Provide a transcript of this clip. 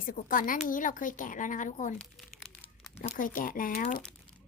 สึกุก่อนหน้านี้เราเคยแกะแล้วนะคะทุกคน เราเคยแกะแล้ว